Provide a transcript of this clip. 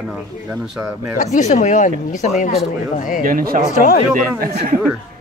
Ganun siya. Meron. At gusto mo yon? Gusto mo yung ganun Gusto ko yun. babae? Ganun siya Strong. Ayoko ng insecure.